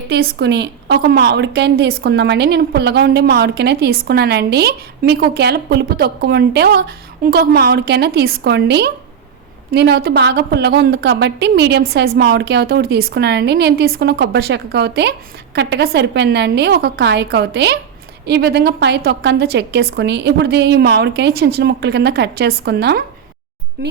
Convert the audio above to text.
తీసుకుని ఒక మామిడికాయని తీసుకుందామండి. నేను పుల్లగా ఉండే మామిడికాయనే తీసుకున్నానండి. మీకు ఒకవేళ పులుపు తక్కువ ఉంటే ఇంకొక మామిడికాయనే తీసుకోండి. నేనైతే బాగా పుల్లగా ఉంది కాబట్టి మీడియం సైజ్ మామిడికాయ అయితే ఒకటి తీసుకున్నానండి. నేను తీసుకున్న కొబ్బరి చెక్కకు అయితే కరెక్ట్గా సరిపోయిందండి ఒక కాయకు అయితే. ఈ విధంగా పై తొక్కంతా చెక్కేసుకుని ఇప్పుడు ఈ మామిడికాయని చిన్న చిన్న ముక్కల కింద కట్ చేసుకుందాం.